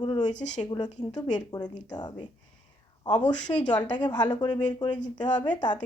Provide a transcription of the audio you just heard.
রয়েছে সেগুলো কিন্তু বের করে দিতে হবে। অবশ্যই জলটাকে ভালো করে বের করে দিতে হবে, তাতে।